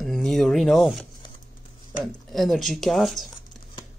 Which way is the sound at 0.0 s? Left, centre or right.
Centre.